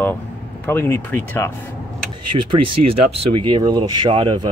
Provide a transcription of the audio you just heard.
Probably gonna be pretty tough. She was pretty seized up, so we gave her a little shot of